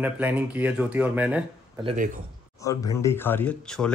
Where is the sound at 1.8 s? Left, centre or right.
Right.